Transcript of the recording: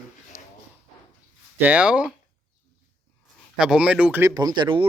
แจ๋ว ถ้าผมไม่ดูคลิปผมจะรู้